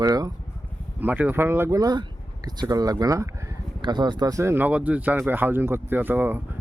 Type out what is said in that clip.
মাটি ফেলা লাগবে না, কিচ্ছু করা লাগবে না, কাঁচা রাস্তা আছে। নগদ যদি চান হাউজিং করতে অথবা।